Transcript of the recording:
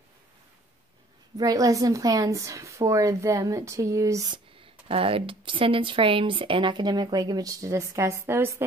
Write lesson plans for them to use sentence frames and academic language to discuss those things.